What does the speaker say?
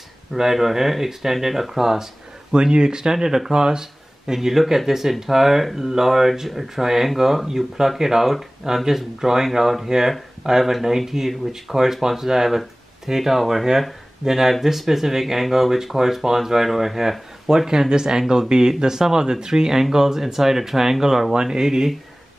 Right over here, extend it across. When you extend it across and you look at this entire large triangle, you pluck it out. I'm just drawing out here. I have a 90 which corresponds to that. I have a theta over here. Then I have this specific angle which corresponds right over here. What can this angle be? The sum of the three angles inside a triangle are 180.